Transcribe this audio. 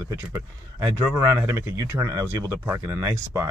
The pictures, but I drove around, I had to make a U-turn, and I was able to park in a nice spot.